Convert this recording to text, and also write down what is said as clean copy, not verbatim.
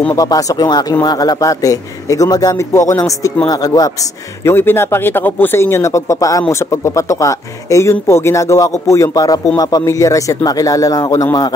Mapapasok yung aking mga kalapate, eh gumagamit po ako ng stick, mga kagwaps. Yung ipinapakita ko po sa inyo na pagpapaamo sa pagpapatuka, eh yun po, ginagawa ko po yun para po mapamiliarize at makilala lang ako ng mga